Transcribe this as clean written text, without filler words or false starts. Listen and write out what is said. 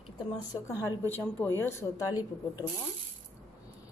Kita masukkan halba campur ya. So தாளிப்பு போட்டுருவோம்.